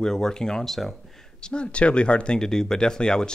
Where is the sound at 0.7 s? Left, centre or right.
Centre.